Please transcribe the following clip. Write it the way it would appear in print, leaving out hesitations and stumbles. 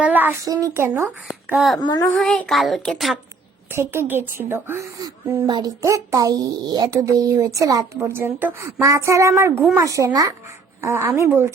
বেলা আসেনি কেন? মনে হয় কালকে থেকে গেছিল বাড়িতে, তাই এত দেরি হয়েছে রাত পর্যন্ত। মা ছাড়া আমার ঘুম আসে না, আমি বলছি।